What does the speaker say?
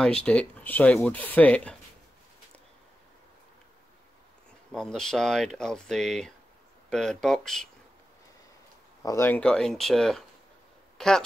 It so it would fit on the side of the Birdbox. I then got into cat